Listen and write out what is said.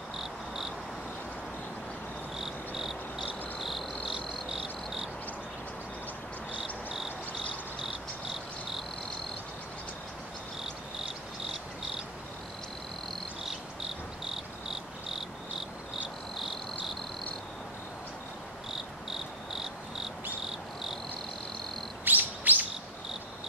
(no speech)